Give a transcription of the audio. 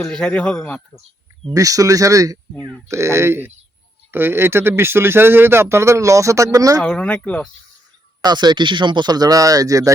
40 হারি হবে মাত্র। 20-40 হারি। তো এইটাতে 20-40 হারি হলে তো আপনাদের লসে থাকবেন না? অনেক লস। আছে কৃষি সম্প্রসার যারা এই যে।